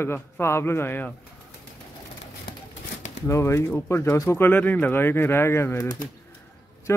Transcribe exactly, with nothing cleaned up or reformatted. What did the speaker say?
लगा, हिसाब लगाए आप। लो भाई ऊपर जाओ, उसको कलर नहीं लगा, ये कहीं रह गया मेरे से।